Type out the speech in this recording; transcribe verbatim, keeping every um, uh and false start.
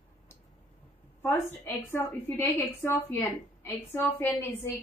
First, x of, if you take x of n, x of n is equal.